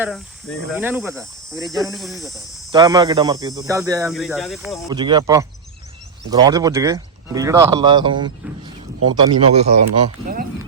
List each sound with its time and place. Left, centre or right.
0.8 s cricket: centre
1.5 s speech: centre
2.0 s cricket: centre
2.7 s speech: centre
4.9 s speech: centre
9.1 s speech: centre